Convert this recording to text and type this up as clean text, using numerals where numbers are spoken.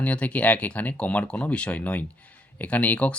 থেকে 1 এখানে কমার কোনো বিষয় নয়। এখানে একক।